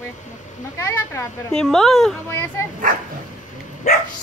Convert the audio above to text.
Pues, no queda otra, pero ni modo. No voy a hacer.